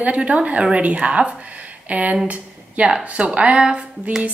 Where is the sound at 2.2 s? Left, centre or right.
Right.